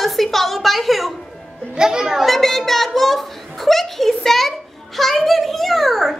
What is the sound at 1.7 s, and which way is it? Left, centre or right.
Speech, centre.